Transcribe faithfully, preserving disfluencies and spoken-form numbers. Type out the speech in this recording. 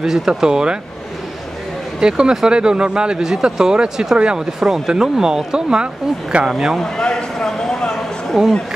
Visitatore, e come farebbe un normale visitatore ci troviamo di fronte non moto ma un camion, un